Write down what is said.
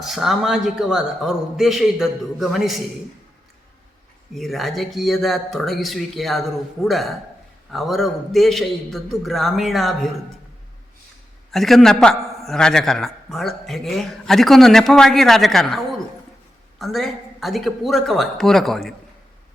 ಸಾಮಾಜಿಕವಾದ ಅವರ ಉದ್ದೇಶ ಇದ್ದದ್ದು ಗಮನಿಸಿ, ಈ ರಾಜಕೀಯದ ತೊಡಗಿಸುವಿಕೆ ಆದರೂ ಕೂಡ ಅವರ ಉದ್ದೇಶ ಇದ್ದದ್ದು ಗ್ರಾಮೀಣಾಭಿವೃದ್ಧಿ. ಅದಕ್ಕೊಂದು ನೆಪ ರಾಜಕಾರಣ. ಬಹಳ ಹೇಗೆ? ಅದಕ್ಕೊಂದು ನೆಪವಾಗಿ ರಾಜಕಾರಣ. ಹೌದು, ಅಂದರೆ ಅದಕ್ಕೆ ಪೂರಕವಾಗಿ. ಪೂರಕವಾಗಿ.